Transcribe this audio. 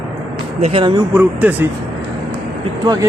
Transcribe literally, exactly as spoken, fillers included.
দেখেন আমি উপরে উঠতেছি, একটু আগে।